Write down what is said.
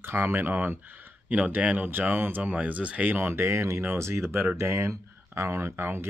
Comment on, you know, Daniel Jones. I'm like, is this hate on Dan? You know, is he the better Dan? I don't.